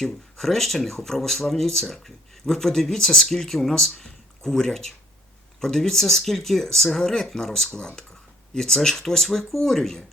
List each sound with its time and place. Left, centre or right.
0.0 s speech: centre